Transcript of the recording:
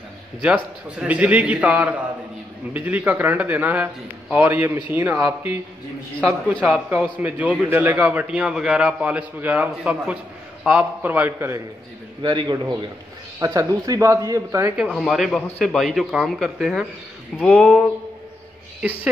Just बिजली की तार, बिजली का करंट देना है और ये मशीन आपकी, सब कुछ आपका, उसमें जो भी डलेगा, वटियाँ वगैरह, पॉलिश वगैरह, वो सब कुछ आप प्रोवाइड करेंगे। वेरी गुड हो गया। अच्छा, दूसरी बात ये बताएं कि हमारे बहुत से भाई जो काम करते हैं वो इससे।